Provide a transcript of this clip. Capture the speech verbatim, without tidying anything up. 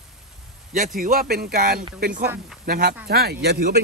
อย่าถือว่าเป็นการเป็นข้อนะครับ ใช่ อย่าถือว่าเป็น